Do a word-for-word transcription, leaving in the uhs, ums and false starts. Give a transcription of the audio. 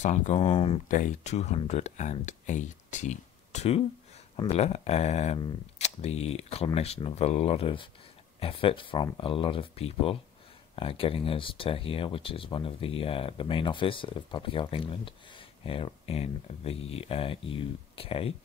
Assalamualaikum, day two hundred eighty-two. Alhamdulillah, um, the culmination of a lot of effort from a lot of people uh, getting us to here, which is one of the uh, the main office of Public Health England here in the uh, U K.